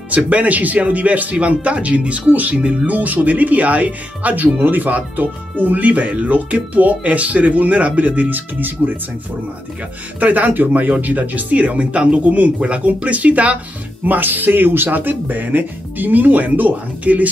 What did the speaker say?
Sebbene ci siano diversi vantaggi indiscussi nell'uso delle API, aggiungono di fatto un livello che può essere vulnerabile a dei rischi di sicurezza informatica. Tra i tanti ormai oggi da gestire, aumentando comunque la complessità, ma se usate bene, diminuendo anche le